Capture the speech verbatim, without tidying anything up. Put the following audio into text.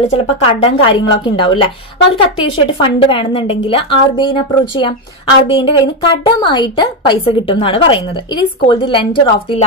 ചിലപ്പോൾ കടം കാര്യങ്ങളൊക്കെ ഉണ്ടാവും അല്ലേ? അപ്പൊ അവർക്ക് അത്യാവശ്യമായിട്ട് ഫണ്ട് വേണമെന്നുണ്ടെങ്കിൽ ആർ ബി ഐനെ അപ്രോച്ച് ചെയ്യാം. ആർ ബി ഐന്റെ കയ്യിൽ നിന്ന് കടമായിട്ട് പൈസ കിട്ടും എന്നാണ് പറയുന്നത്. It is called the lender of the.